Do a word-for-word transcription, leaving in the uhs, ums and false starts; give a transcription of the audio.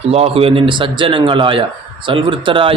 അള്ളാഹുവെ, നിന്റെ സജ്ജനങ്ങളായ സൽവൃത്തരായ.